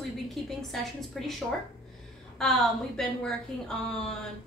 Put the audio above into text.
We've been keeping sessions pretty short. We've been working on